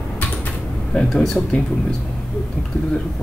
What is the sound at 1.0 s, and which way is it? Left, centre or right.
Speech, centre.